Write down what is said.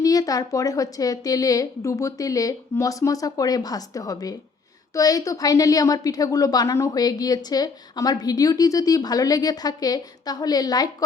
নিয়ে তারপরে হচ্ছে তেলে, ডুবো তেলে মশমশা করে ভাজতে হবে। তো এই তো ফাইনালি আমার পিঠাগুলো বানানো হয়ে গিয়েছে। আমার ভিডিওটি যদি ভালো লেগে থাকে তাহলে লাইক।